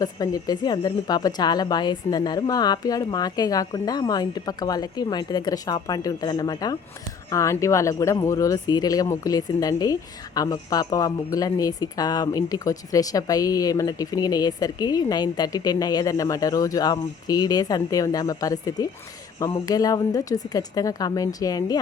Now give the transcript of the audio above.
కోసం అని చెప్పేసి అందరు మీ పాప చాలా బాగా వేసింది అన్నారు. మా ఆపిగాడు మాకే కాకుండా మా ఇంటి పక్క వాళ్ళకి, మా ఇంటి దగ్గర షాప్ ఆంటీ ఉంటుంది అన్నమాట. ఆ ఆంటీ వాళ్ళకు కూడా 3 రోజులు సీరియల్గా ముగ్గులు వేసిందండి. ఆమెకు పాపం ఆ ముగ్గులన్నీ వేసి ఇంటికి వచ్చి ఫ్రెష్ అప్ అయ్యి ఏమన్నా టిఫిన్ గిన్నె అయ్యేసరికి 9:30 10 అయ్యేదన్నమాట రోజు. ఆ 3 డేస్ అంతే ఉంది ఆమె పరిస్థితి. మా ముగ్గు ఎలా ఉందో చూసి ఖచ్చితంగా కామెంట్ చేయండి.